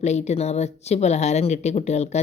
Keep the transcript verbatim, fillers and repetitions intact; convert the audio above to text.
Plate നിറച്ച് പലഹാരം കിട്ടി കുട്ടികൾക്ക്.